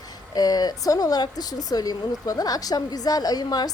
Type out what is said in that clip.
Son olarak da şunu söyleyeyim unutmadan. Akşam güzel ayı Mars.